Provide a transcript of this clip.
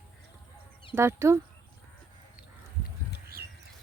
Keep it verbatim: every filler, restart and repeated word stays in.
দাও একটু।